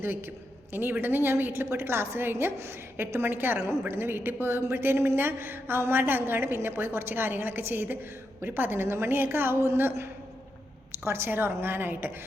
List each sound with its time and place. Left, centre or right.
0.0 s a woman's voice: right